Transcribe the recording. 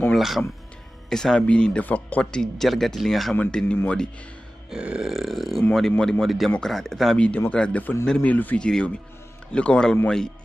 Moom la xam instant bii nii dafa xotti jalgati li nga xamante ni moo di démocrate. Instant bii démocrate dafa nërmeelu fii ci réew mi. Li ko waral mooy.